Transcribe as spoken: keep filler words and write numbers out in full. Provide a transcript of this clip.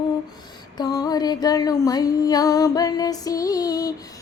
ತಾರೆಗಳು ಮೈಯ ಬಳಸಿ.